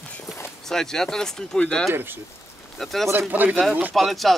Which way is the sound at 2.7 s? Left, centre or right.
Centre.